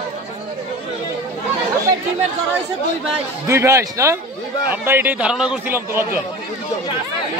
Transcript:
ডিমের জোড়া হয়েছে 2 22। 2 22 না? আমরা এটাই ধারণা করছিলাম তোমার জন্য।